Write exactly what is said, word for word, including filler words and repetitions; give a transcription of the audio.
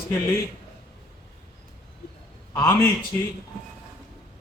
తీసుకెళ్ళి హామీ ఇచ్చి.